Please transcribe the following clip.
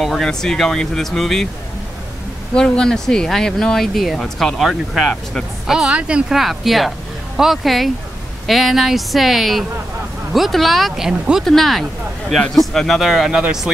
What we're going to see going into this movie? What are we going to see? I have no idea. Oh, it's called Art and Craft. Oh, Art and Craft, yeah. Okay. And I say good luck and good night. Yeah, just another sleep.